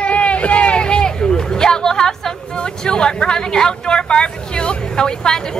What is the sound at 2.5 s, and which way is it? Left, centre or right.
Speech, left.